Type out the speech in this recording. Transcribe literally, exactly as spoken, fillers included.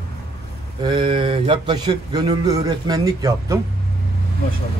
Ee, yaklaşık gönüllü öğretmenlik yaptım. Maşallah.